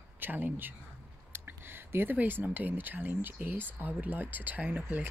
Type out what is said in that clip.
Challenge. The other reason I'm doing the challenge is I would like to tone up a little.